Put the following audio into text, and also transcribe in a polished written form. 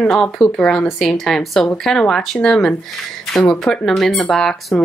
All poop around the same time. So we're kind of watching them, and we're putting them in the box when